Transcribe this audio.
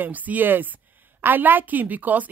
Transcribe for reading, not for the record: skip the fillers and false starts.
Yes, I like him because